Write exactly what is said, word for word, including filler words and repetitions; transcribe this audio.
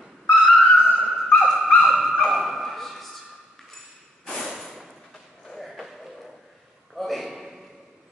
Oh, it's just. Here. Obi.